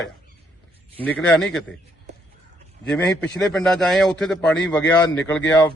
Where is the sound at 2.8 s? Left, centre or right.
Centre.